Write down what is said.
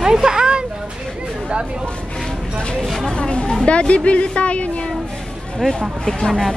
Ay, saan? Daddy, bili tayo niya. Uy, pangtikman natin.